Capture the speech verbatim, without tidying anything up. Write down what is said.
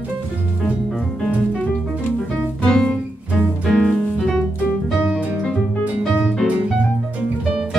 (no speech)